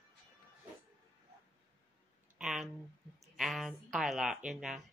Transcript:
And Isla in the.